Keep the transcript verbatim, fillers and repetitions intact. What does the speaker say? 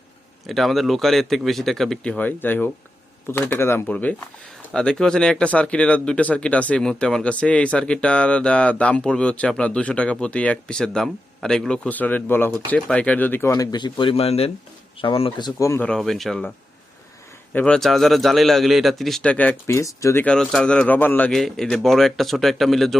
এটা আমাদের লোকালে এর থেকে বেশি টাকা বিক্রি হয়, যাই হোক পঁচাশি টাকা দাম পড়বে। আর দেখতে পাচ্ছেন একটা সার্কিট, এটা দুইটা সার্কিট আছে এই মুহূর্তে আমার কাছে। এই সার্কিটটার দাম পড়বে হচ্ছে আপনার দুশো টাকা প্রতি এক পিসের দাম। আর এগুলো খুচরা রেট বলা হচ্ছে, পাইকারি যদি কেউ অনেক বেশি পরিমাণে নেন সামান্য কিছু কম ধরা হবে ইনশাল্লাহ। এরপরে চার্জারের জালি লাগলে এটা তিরিশ টাকা এক পিস। যদি কারো চার্জারের রবার লাগে, এই যে বড় একটা ছোট একটা মিলে।